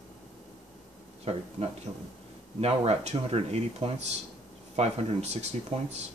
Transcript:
Sorry, not Kelvin. Now we're at 280 points, 560 points.